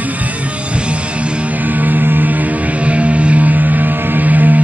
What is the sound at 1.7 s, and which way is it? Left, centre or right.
Music, right.